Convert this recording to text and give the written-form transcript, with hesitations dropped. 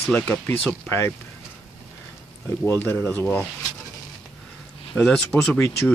It's like a piece of pipe. I welded it as well. That's supposed to be two.